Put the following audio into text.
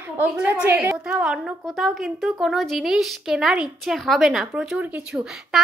ওগুলো ছেড়ে কোথাও অন্য কোথাও কিন্তু কোনো জিনিস কেনার ইচ্ছে হবে না, প্রচুর কিছু।